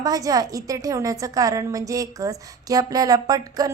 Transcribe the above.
भाज्या इथे ठेवण्याचं कारण म्हणजे एकच की आपल्याला पटकन.